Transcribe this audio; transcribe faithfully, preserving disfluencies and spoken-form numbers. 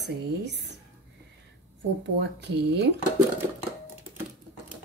Vocês. Vou pôr aqui.